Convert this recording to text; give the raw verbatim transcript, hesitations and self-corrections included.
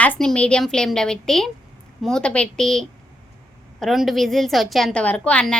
గ్యాస్ని మీడియం ఫ్లేమ్లో పెట్టి మూత పెట్టి రెండు విజిల్స్ వచ్చేంత వరకు అన్నాన్ని.